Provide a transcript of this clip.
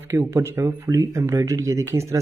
के ऊपर जो है वो फुली एम्ब्रॉयडर्ड, ये देखें इस तरह।